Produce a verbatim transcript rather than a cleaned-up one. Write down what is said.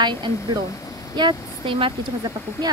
and Blue. Ja z tej marki trochę zapachów miałam.